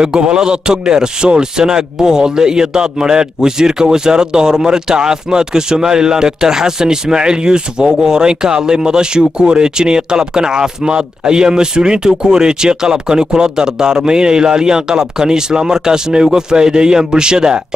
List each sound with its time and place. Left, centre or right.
0.0 s a man's voice: right